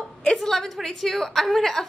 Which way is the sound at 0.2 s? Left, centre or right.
Centre.